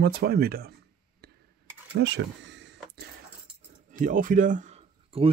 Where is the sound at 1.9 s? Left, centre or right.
Right.